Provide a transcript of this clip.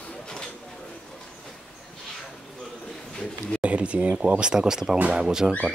चाहिँ यहाँको अवस्था कस्तो पाउनु भएको छ?